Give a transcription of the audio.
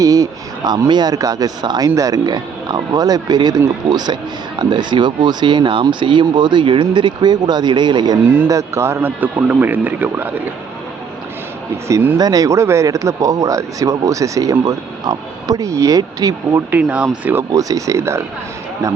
அம்மையாருக்காக சாய்ந்தாருங்க. அவ்வளோ பெரியதுங்க பூசை. அந்த சிவபூசையை நாம் செய்யும்போது எழுந்திருக்கவே கூடாது. இடையில எந்த காரணத்து கொண்டும் எழுந்திருக்கக்கூடாதுங்க. சிந்தனை கூட வேறு இடத்துல போகக்கூடாது சிவபூசை செய்யும்போது. அப்படி ஏற்றி போற்றி நாம் சிவபூசை செய்தால் நம்